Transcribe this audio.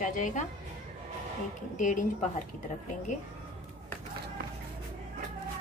आ जाएगा। 1-1.5 इंच बाहर की तरफ लेंगे।